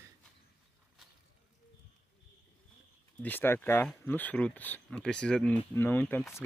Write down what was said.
Destacar nos frutos, não precisa não em tantos.